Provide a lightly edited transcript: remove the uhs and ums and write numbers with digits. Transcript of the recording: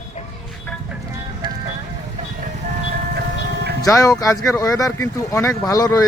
যাই হোক, আজকের ওয়েদার কিন্তু অনেক ভালো রয়েছে।